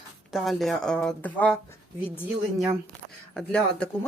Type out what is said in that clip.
Далі два відділення для документів.